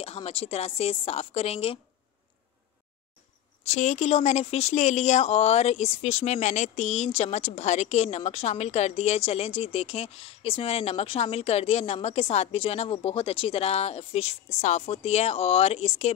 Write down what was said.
हम अच्छी तरह से साफ़ करेंगे। 6 किलो मैंने फ़िश ले लिया और इस फ़िश में मैंने 3 चम्मच भर के नमक शामिल कर दिया है। चलें जी देखें, इसमें मैंने नमक शामिल कर दिया। नमक के साथ भी जो है ना वो बहुत अच्छी तरह फ़िश साफ़ होती है। और इसके